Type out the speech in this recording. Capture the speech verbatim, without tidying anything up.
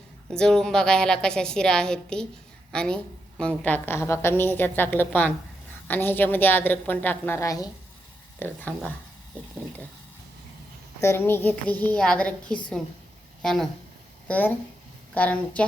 जळून बघा ह्याला कशा शिरा आहेत ती, आणि मग टाका. हा बघा, मी ह्याच्यात टाकलं पान आणि ह्याच्यामध्ये अद्रक पण टाकणार आहे. तर थांबा एक मिनटं. तर मी घेतली ही अद्रक खिसून ह्यानं, तर कारण चहा.